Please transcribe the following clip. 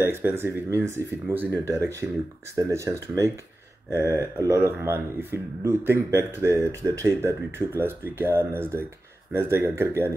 Expensive, it means if it moves in your direction, you stand a chance to make a lot of money. If you do think back to the trade that we took last week, Nasdaq.